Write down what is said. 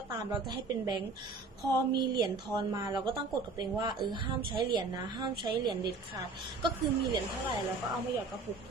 ตามเราจะให้เป็นแบงค์พอมีเหรียญทอนมาเราก็ตั้งกฎกับตัวเองว่าเออห้ามใช้เหรียญนะ ห้ามใช้เหรียญเด็ดขาด ก็คือมีเหรียญเท่าไหร่เราก็เอามาหยอดกระปุก